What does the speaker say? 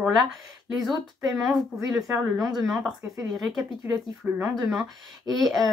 Jour-là. Les autres paiements, vous pouvez le faire le lendemain parce qu'elle fait des récapitulatifs le lendemain. Et